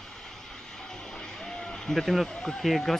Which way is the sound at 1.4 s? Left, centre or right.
Centre.